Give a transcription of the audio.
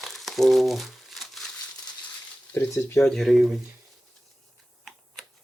По 35 гривень.